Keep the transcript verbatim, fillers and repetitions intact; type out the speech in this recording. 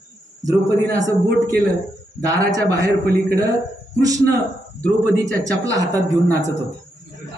द्रौपदीनं असं बोट केलं, दाराच्या बाहेर पलीकडं कृष्ण द्रौपदीच्या चपला हातात घेऊन नाचत होता.